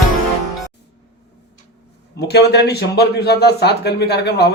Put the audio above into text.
मुख्यमंत्र्यांनी 100 दिवसाचा 7 कलमी कार्यक्रम.